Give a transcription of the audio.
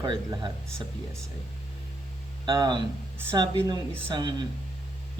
Lahat sa PSA. Sabi nung isang